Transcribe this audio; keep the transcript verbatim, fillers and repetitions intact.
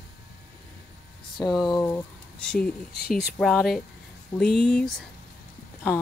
So she, she sprouted leaves.